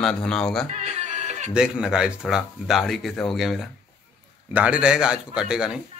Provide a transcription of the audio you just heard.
धोना होगा। देख ना गाइस थोड़ा दाढ़ी कैसे हो गया मेरा, दाढ़ी रहेगा आज को कटेगा नहीं।